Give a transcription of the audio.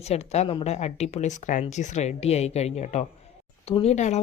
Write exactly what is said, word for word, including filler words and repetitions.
വെച്ചെടുത്താൽ നമ്മുടെ അടിപൊളി scrunchies ready ആയി കഴിഞ്ഞു കേട്ടോ. തുണിയുടെ അളവ്.